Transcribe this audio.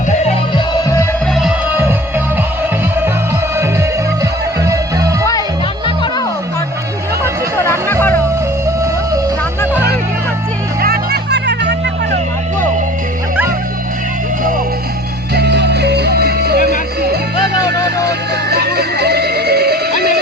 রান্না করো, ভিডিও করছি তো, রান্না করো, রান্না করো, ভিডিও করছি, রান্না করো, রান্না করো।